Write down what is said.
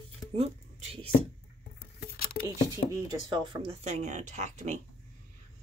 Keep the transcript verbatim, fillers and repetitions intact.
Whoop, jeez. H T V just fell from the thing and attacked me.